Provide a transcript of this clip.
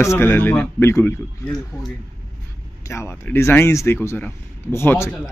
10 colour लेने, बिल्कुल बिल्कुल। ये देखो अगेन, क्या बात है, डिजाइन देखो जरा, बहुत सही।